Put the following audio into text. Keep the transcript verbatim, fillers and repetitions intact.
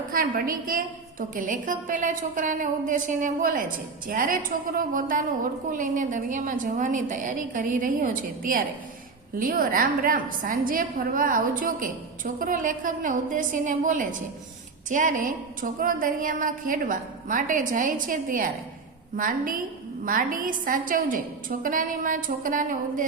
ઓળખાણ પડી કે? તો કે લેખક પેલા છોકરાને ઉદ્દેશીને બોલે છે. જ્યારે છોકરો પોતાનું ઓરકું લઈને દરિયામાં જવાની તૈયારી કરી રહ્યો છે ત્યારે, લ્યો રામ રામ, સાંજે ફરવા આવજો કે. છોકરો લેખકને ઉદ્દેશીને બોલે છે. જ્યારે છોકરો દરિયામાં ખેડવા માટે જાય છે ત્યારે, માંડી માડી સાચવજે. છોકરાની માં છોકરાને ઉદ્દેશ.